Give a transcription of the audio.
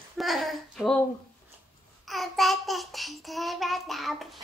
Ma. Oh.